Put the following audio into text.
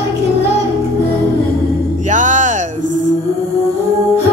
Yes.